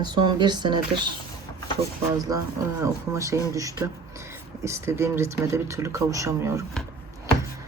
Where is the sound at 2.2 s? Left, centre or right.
Centre.